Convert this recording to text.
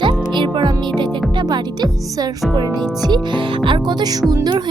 এরপর আমি এটাকে একটা বাটিতে সার্ভ করে নিচ্ছি। আর কত সুন্দর।